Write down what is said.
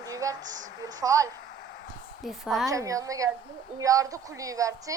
Kluivert bir faul. Bir faul. Hakem yanına geldi. Uyardı Kluivert'i.